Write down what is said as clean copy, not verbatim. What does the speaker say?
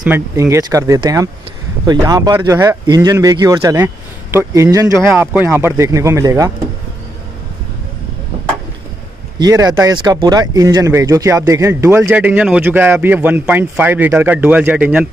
इसमें इंगेज कर देते हैं हम। तो यहाँ पर जो है इंजन बे की ओर चलें तो इंजन जो है आपको यहाँ पर देखने को मिलेगा। ये रहता है इसका पूरा इंजन बे, जो कि आप देखें dual jet engine हो चुका है। अब ये 1.5 लीटर का dual jet engine.